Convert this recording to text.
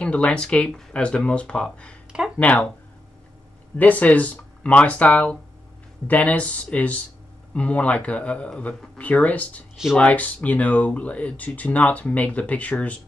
The landscape as the most pop. Okay. Now, this is my style. Dennis is more like a purist. He likes, you know, to not make the pictures.